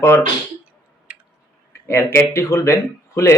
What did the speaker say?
পর এর ক্যাপটি খুলবেন, খুলে।